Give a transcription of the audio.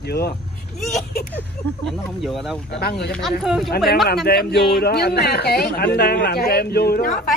Vừa. Em nó không vừa đâu. Ba người trong đây. Anh Khương chuẩn bị mất Anh đang làm cho em vui đó. Nhưng mà chị, anh đang làm cho em vui đó. Nó phải.